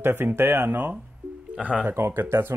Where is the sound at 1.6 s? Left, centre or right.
Right.